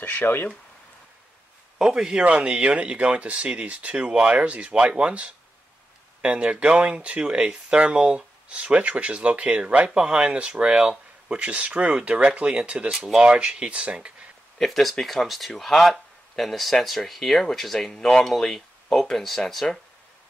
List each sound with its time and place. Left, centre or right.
0.0 s speech: left
1.8 s a man's voice: centre
2.2 s speech: right
8.5 s speech: right
12.9 s speech: centre
13.2 s speech: centre
14.6 s speech: centre